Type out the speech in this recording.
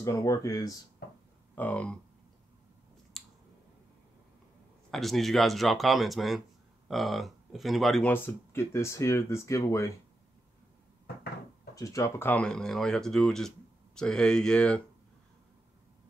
Going to work is I just need you guys to drop comments, man. If anybody wants to get this here, this giveaway, just drop a comment, man. All you have to do is just say, hey, yeah.